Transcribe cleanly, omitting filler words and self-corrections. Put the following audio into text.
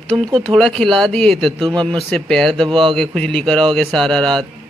तुमको थोड़ा खिला दिए तो तुम अब मुझसे पैर दबाओगे, खुजली कराओगे सारा रात।